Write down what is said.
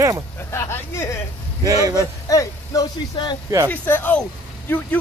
Camera. Yeah. Yeah, man. Hey, no, she said. Yeah. She said, oh, you.